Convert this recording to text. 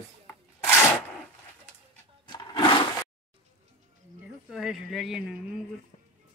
Ndehuko hejuru.